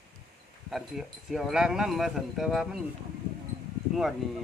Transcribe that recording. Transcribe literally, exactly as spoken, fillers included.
อันที่เสียวล่างน้ำมาสั่นแต่ว่ามัน งวดนี้